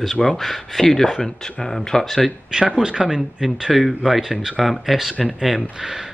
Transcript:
As well. A few different types. So shackles come in two ratings, S and M.